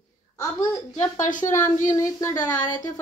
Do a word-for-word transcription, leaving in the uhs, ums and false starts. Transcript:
अब जब परशुराम जी उन्हें इतना डरा रहे थे।